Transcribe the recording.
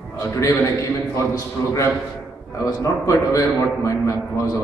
Today when I came in for this program, I was not quite aware what MindMap was. I